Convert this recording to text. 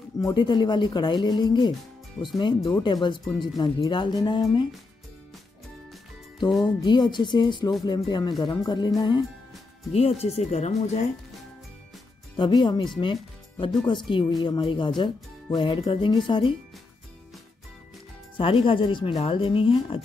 मोटी तली वाली कढ़ाई ले लेंगे, उसमें 2 टेबलस्पून जितना घी डाल देना है हमें। तो घी अच्छे से स्लो फ्लेम पे हमें गर्म कर लेना है। घी अच्छे से गर्म हो जाए तभी हम इसमें कद्दूकस की हुई हमारी गाजर वो ऐड कर देंगे। सारी गाजर इसमें डाल देनी है।